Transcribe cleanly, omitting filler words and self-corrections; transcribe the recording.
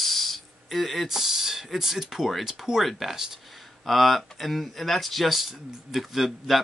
It's poor. It's poor at best. And that's just that.